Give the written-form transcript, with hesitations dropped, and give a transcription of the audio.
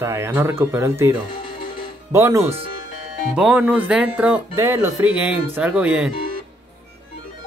Ya no recuperó el tiro. Bonus. Bonus dentro de los free games. Algo bien.